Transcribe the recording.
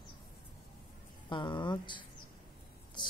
5।